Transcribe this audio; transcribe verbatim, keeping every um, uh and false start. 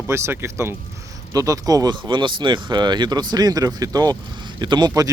Без всяких там додаткових виносних е, гідроциліндрів і, то, і тому подібне.